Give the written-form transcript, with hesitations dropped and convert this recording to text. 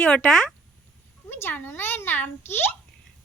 ওটা? তুমি জানো না এর নাম কি?